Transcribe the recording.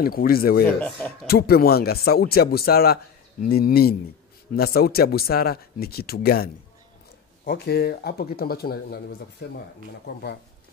Nikuulize wewe, tupe mwanga, Sauti ya Busara ni nini na Sauti ya Busara ni kitu gani? Okay, hapo kitu ambacho naweza kusema ni maana kwamba.